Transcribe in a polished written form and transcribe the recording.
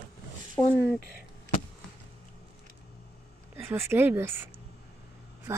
Und das ist was Gelbes.